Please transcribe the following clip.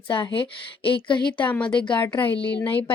आहे. एकही त्यामध्ये गाठ राहिली नाही.